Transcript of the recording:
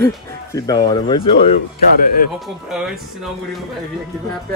Que da hora, mas eu cara, é... Eu vou comprar antes, senão o Murilo vai vir aqui e vai.